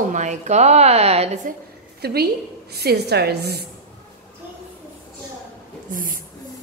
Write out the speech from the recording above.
My God. Is it three sisters? Z.